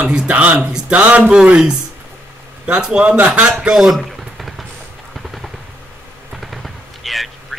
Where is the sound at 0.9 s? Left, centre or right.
Right.